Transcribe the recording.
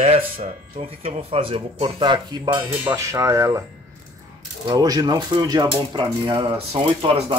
Essa, então o que que eu vou fazer? Eu vou cortar aqui e rebaixar ela. Hoje não foi um dia bom pra mim, são 8 horas da